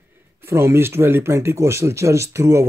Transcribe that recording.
from East Valley Pentecostal Church through